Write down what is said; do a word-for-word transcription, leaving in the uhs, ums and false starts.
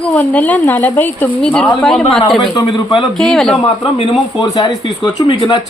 వందల నలభై తొమ్మిది రూపాయలు నాలుగు వందల నలభై మాత్రమే. తొమ్మిది రూపాయలు. దీంట్లో మాత్రం మినిమం ఫోర్ శారీస్ తీసుకోవచ్చు. మీకు నచ్చిన.